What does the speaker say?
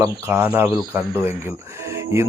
കാനാവിൽ കണ്ടുവെങ്കിൽ ഈ